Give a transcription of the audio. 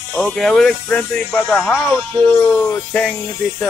Okay, I will explain to you about how to change this.